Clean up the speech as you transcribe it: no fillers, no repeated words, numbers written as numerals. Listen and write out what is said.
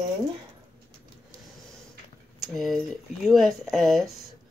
Is USS.